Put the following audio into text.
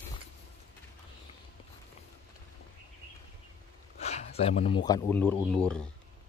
Saya menemukan undur-undur.